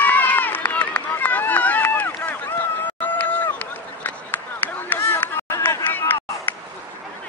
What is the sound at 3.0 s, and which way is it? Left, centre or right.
Run, left.